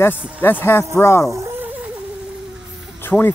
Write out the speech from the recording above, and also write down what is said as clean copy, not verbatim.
That's half throttle. 20.